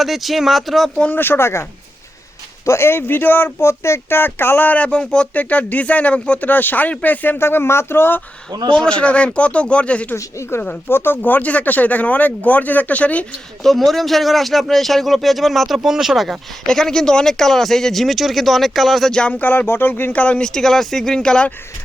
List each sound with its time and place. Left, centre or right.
0.0 s speech: centre
1.1 s speech: left
2.6 s speech: left
3.6 s speech: left
7.3 s speech: left
8.7 s speech: centre
10.8 s speech: left
13.6 s speech: centre
16.6 s speech: centre
19.3 s speech: left
20.2 s speech: centre